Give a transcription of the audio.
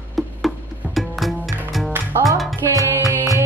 Oke.